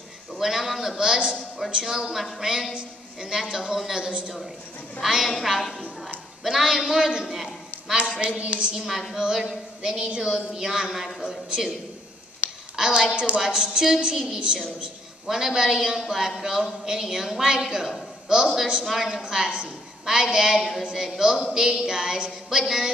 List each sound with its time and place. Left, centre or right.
0.4 s a woman's voice: centre
5.0 s a woman's voice: centre
6.4 s a woman's voice: centre
8.1 s a woman's voice: right
8.7 s a woman's voice: centre
12.4 s a sound: right
12.7 s a woman's voice: centre
19.2 s a woman's voice: right
20.5 s a woman's voice: centre
20.8 s a woman's voice: centre